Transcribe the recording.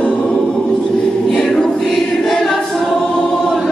Ni el rugir de las olas.